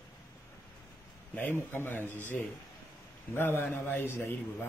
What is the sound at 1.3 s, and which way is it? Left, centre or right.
A man's voice, left.